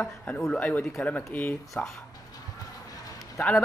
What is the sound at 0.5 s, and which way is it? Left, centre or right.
Speech, left.